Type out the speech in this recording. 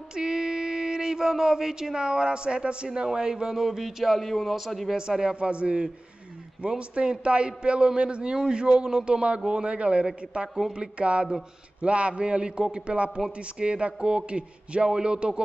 Tira Ivanovic na hora certa, se não é Ivanovic ali o nosso adversário a fazer. Vamos tentar aí pelo menos nenhum jogo não tomar gol, né, galera? Que tá complicado. Lá vem ali Koke pela ponta esquerda. Koke já olhou, tocou.